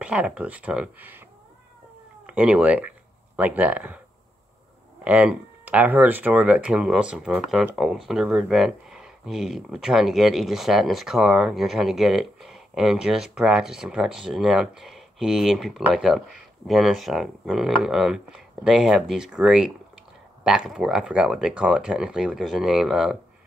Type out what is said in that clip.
Platypus tongue. Anyway, like that. And I heard a story about Kim Wilson from the old Thunderbird band. He was trying to get it. He just sat in his car, trying to get it, and just practiced and practiced it. Now, he and people like Dennis, they have these great back and forth. I forgot what they call it technically, but there's a name.